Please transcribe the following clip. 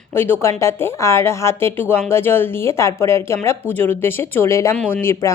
ওই দোকানটাতে। আর হাতে একটু গঙ্গা জল দিয়ে তারপরে আর কি আমরা পুজোর উদ্দেশ্যে চলে এলাম মন্দির।